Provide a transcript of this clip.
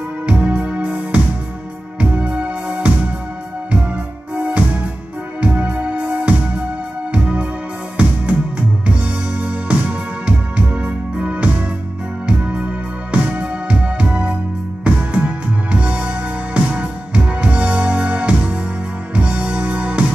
(no speech)